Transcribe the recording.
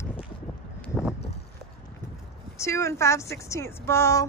2 5/16 ball.